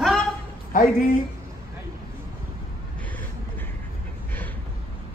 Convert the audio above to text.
Heidi.